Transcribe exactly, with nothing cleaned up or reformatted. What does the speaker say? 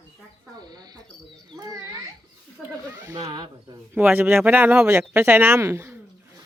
มาไปซั่น บ่ว่าสิบ่อยากไปน้ำแล้วบ่อยากไปใส่น้ำ